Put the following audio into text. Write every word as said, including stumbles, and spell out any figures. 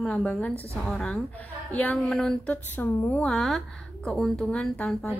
Melambangkan seseorang yang menuntut semua keuntungan tanpa.